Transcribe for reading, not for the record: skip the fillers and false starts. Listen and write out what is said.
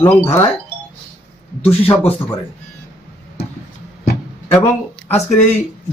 নং ধারায় দোষী সাব্যস্ত করেন। এবং আজকের এই